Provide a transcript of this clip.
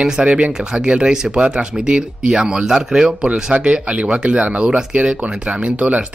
Estaría bien que el Haki del Rey se pueda transmitir y amoldar, creo, por el sake, al igual que el de la armadura adquiere con entrenamiento las